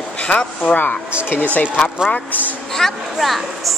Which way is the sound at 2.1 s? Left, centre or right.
Left.